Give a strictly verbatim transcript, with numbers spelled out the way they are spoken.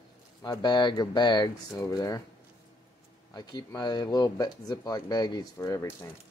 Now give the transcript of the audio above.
My bag of bags over there. I keep my little Ziploc baggies for everything.